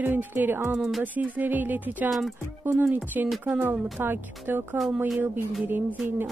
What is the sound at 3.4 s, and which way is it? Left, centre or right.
Speech, right.